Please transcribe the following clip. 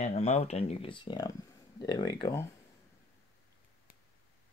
Pan them out and you can see them. There we go.